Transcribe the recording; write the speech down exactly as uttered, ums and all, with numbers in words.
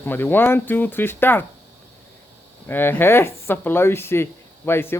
मध्ये one two three start. हे सपला विषय. बायसे.